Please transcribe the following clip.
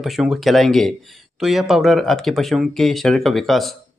पशुओं को खिलाएंगे तो यह पाउडर आपके पशुओं के शरीर का विकास।